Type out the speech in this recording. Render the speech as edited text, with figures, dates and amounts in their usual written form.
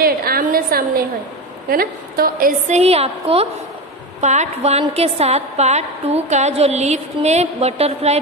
आमने सामने है ना। तो ऐसे ही आपको पार्ट 1 के साथ पार्ट 2 का जो लीफ में बटरफ्लाई।